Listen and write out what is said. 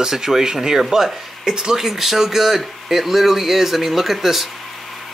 The situation here, but it's looking so good. It literally is. I mean, look at this.